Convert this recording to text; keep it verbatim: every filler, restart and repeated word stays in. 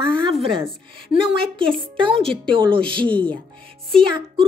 Palavras, não é questão de teologia. Se a cruz